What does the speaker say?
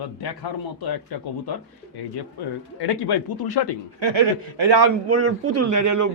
দেখার মতো একটা কবুতর। এই যে এটা কি ভাই পুতুল শাটিং? এটা আমি মনে করি পুতুল না, এটা হলো।